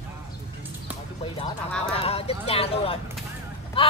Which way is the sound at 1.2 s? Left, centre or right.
Centre.